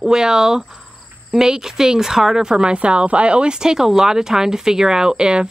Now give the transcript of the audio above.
will make things harder for myself. I always take a lot of time to figure out if